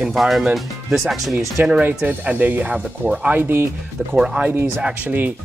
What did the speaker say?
Environment. This actually is generated, and there you have the core ID. The core ID is actually